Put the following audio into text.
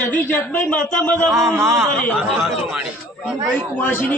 એની જતભાઈ માતા મજા બોલું છું. હું ભાઈ કુંવાસીની.